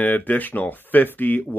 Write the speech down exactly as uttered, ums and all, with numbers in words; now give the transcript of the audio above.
An additional fifty-one.